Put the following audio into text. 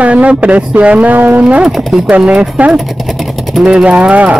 Mano presiona uno y con esta le da.